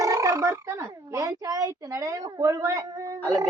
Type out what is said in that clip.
Sir ಬರ್ತಾನ. ಏನ್ ಚಾಯ ಐತಿ ನಡೆ ಕೋಳಿಗಳೇ. ಅಲ್ಲ.